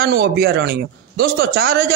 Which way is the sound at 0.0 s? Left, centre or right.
Right.